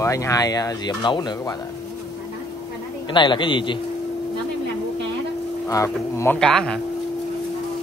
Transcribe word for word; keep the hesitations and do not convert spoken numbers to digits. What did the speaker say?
Anh hai Diễm nấu nữa các bạn ạ. Cái này là cái gì chị? Nấu em làm cá đó. À, món cá hả?